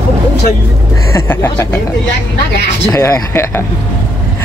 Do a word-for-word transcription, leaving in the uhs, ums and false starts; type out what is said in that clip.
Cũng xì. Gió xét nghiệm đi ăn đá gà.